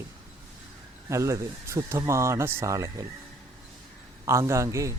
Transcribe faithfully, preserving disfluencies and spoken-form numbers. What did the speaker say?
நல்லது, சுத்தமான சாலைகள், ஆங்காங்கே.